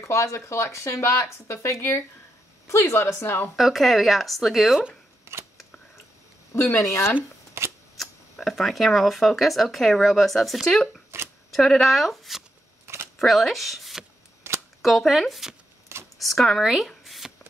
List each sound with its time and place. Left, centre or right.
0.0 s speech: left
3.2 s speech: left
3.5 s speech: centre
5.3 s camera: right
6.5 s speech: left
7.6 s a sound: right
8.0 s speech: centre
12.8 s a sound: right
13.2 s speech: centre
14.5 s a sound: right
14.8 s speech: centre